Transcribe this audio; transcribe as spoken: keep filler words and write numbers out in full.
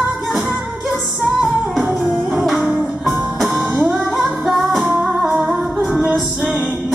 Hugging and kissing. What have I been missing?